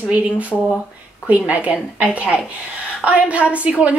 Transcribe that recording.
Reading for Queen Meghan. Okay. I am purposely calling